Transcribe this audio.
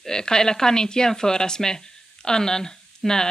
eller kan inte jämföras med annan.